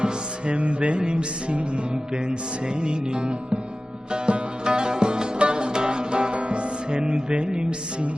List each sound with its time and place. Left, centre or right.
0.0 s music: right
2.8 s music: right
6.9 s speech: right